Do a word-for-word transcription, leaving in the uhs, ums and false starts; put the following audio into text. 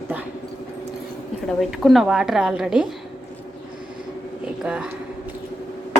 ఇక్కడ పెట్టుకున్న water already. ఇక.